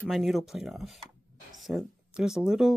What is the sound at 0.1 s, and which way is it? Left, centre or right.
Speech, centre.